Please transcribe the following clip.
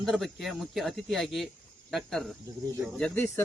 ಸಂದರ್ಭಕ್ಕೆ ಮುಖ್ಯ ಅತಿಥಿಯಾಗಿ ಡಾಕ್ಟರ್ ಜಗದೀಶ್.